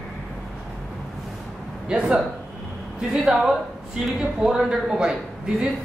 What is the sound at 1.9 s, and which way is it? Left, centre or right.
Speech, centre.